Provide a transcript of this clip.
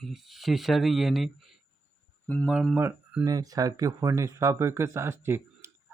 शिशारी येणे, मळमळण्यासारखे होणे स्वाभाविकच असते.